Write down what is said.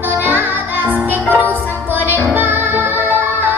Abandonadas que cruzan por el mar.